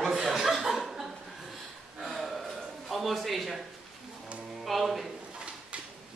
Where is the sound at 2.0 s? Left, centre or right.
Centre.